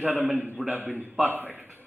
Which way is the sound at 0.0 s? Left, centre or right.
Right.